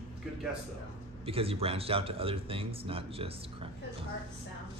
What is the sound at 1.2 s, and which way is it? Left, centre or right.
Speech, centre.